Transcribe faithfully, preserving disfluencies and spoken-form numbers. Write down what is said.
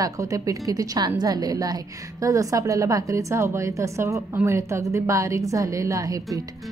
दाखवते पीठ किती छान झालेलं आहे. तर जसं आपल्याला भाकरीचं हवं आहे तसं मिळतं, अगदी बारीक झालेलं आहे पीठ.